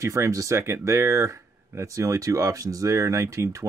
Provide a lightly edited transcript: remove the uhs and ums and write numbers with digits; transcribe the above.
Frames a second there. That's the only two options there. 1920